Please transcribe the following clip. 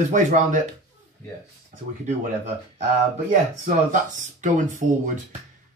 There's ways around it. Yes. So we can do whatever. But yeah, so that's going forward.